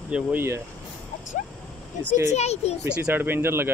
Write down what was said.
ये वही है। अच्छा, इसके पिछली साइड पे इंजन लगा।